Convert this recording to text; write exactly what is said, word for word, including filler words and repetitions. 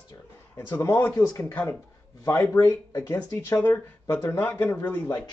And so the molecules can kind of vibrate against each other, but they're not gonna really like